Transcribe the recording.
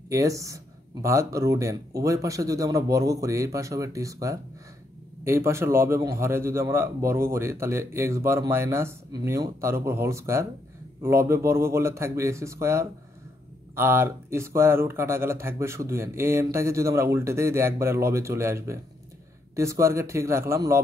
S ভাগ root N. উভয় পাশে যদি আমরা বর্গ করি, এই পাশে হবে টি স্কোয়ার, এই পাশে লব এবং হরে যদি আমরা বর্গ করি তাহলে x bar minus mu তার উপর হোল স্কোয়ার, লবে বর্গ করলে থাকবে এস স্কোয়ার, আর স্কোয়ার আর রুট কাটা গেলে থাকবে শুধু এন। এই এনটাকে যদি আমরা উল্টে দিই, একবারে লবে চলে আসবে। টি স্কোয়ারকে ঠিক রাখলাম, লব।